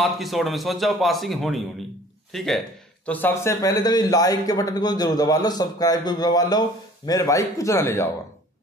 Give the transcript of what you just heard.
की सोड़ में सोच जाओ, पासिंग होनी होनी, ठीक है। तो सबसे पहले तो लाइक के बटन को जरूर दबा लो, सब्सक्राइब को भी दबा लो, मेरे भाई कुछ ना ले जाओगा।